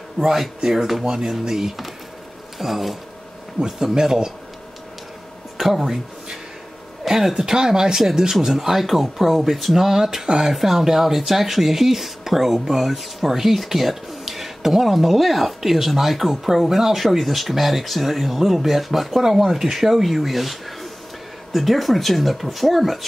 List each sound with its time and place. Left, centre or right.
0.2 s speech: centre
3.6 s speech: centre
5.6 s speech: centre
7.1 s speech: centre